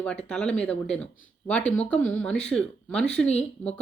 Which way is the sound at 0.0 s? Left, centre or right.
Centre.